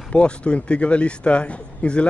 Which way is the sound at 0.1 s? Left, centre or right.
Left.